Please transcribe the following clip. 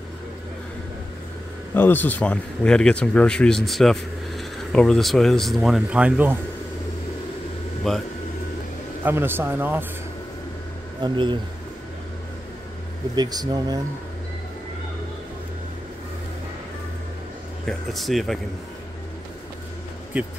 Oh, this was fun. We had to get some groceries and stuff over this way. This is the one in Pineville. But I'm going to sign off under the big snowman. Yeah, let's see if I can give